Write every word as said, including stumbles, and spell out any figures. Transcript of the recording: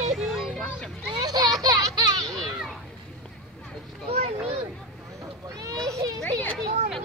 Watch him.